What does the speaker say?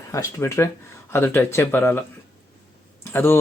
ಅಷ್ಟು ಬಿಟ್ಟರೆ ಅದು ಟಚ್ಚೇ ಬರೋಲ್ಲ ಅದು.